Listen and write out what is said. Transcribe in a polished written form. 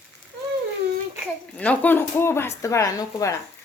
नको नको, भाजतं बाळा, नको बाळा.